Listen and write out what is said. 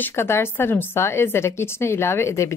Kadar sarımsağı ezerek içine ilave edebilirsiniz.